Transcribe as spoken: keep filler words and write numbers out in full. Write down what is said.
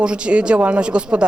Działalność gospodarczą.